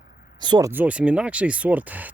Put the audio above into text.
Сорт зовсім інакший, сорт.